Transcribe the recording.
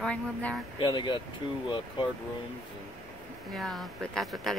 Drawing room there? Yeah, they got two card rooms. And yeah, but that's what that